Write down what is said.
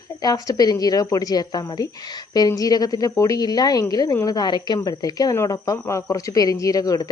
Last പെരുംജീരക പൊടി ചേർത്താൽ മതി. പെരുംജീരകത്തിന്റെ പൊടി ഇല്ല എങ്കിൽ നിങ്ങളിത് അരയ്ക്കുമ്പോഴത്തേക്ക് അതിനോടൊപ്പം കുറച്ച് പെരുംജീരകം എടുത്ത്.